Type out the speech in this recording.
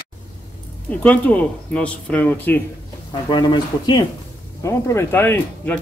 Enquanto o nosso frango aqui aguarda mais um pouquinho, vamos aproveitar e, já que